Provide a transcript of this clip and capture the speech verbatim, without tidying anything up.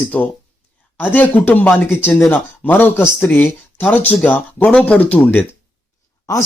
తో అదే కుటుంబానికి చెందిన మరొక స్త్రీ తరచుగా గొడవ పడుతూ ఉండేది. ఆ.